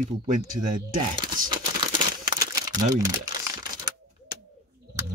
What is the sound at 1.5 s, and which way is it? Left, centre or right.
Crumpling, centre.